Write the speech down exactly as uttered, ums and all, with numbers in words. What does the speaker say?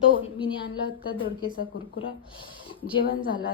दोन. मी आणला होता दोडकेचा कुरकुरा. जेवण झाला.